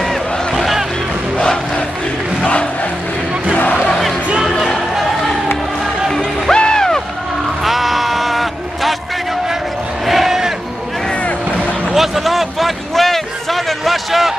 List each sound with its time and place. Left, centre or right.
0.6 s music: centre
6.1 s music: centre
7.6 s bleat: centre
10.0 s crowd: centre
11.9 s a sound: centre